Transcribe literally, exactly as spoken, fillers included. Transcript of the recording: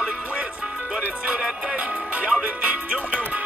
It quits. But until that day, y'all in deep doo-doo.